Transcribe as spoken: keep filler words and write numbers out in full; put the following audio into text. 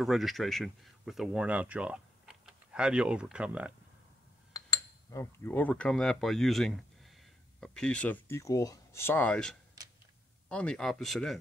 Registration with a worn out jaw. How do you overcome that? Well, you overcome that by using a piece of equal size on the opposite end.